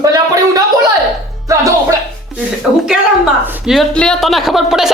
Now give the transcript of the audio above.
ભલે પણ એવું ના બોલાય રાધો આપણે. હું કે રમવા? એટલે તને ખબર પડે છે.